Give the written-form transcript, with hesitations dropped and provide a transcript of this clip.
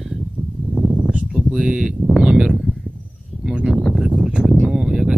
Чтобы номер можно было прикручивать. Но я, как